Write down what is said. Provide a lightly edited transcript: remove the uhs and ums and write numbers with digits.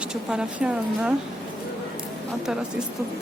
Kościół parafialny, a teraz jest to